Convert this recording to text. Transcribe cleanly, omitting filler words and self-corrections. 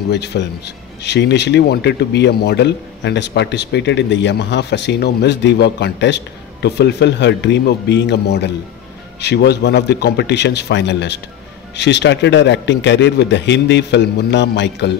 Language films. She initially wanted to be a model and has participated in the Yamaha Fascino Miss Diva contest to fulfill her dream of being a model. She was one of the competition's finalists. She started her acting career with the Hindi film Munna Michael.